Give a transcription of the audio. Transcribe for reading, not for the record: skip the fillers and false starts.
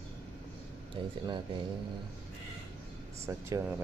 Đây sẽ là cái sở trường.